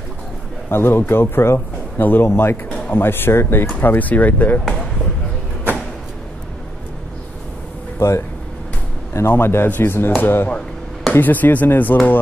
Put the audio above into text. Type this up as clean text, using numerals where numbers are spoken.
My little GoPro and a little mic on my shirt that you can probably see right there. And all my dad's using is, he's just using his little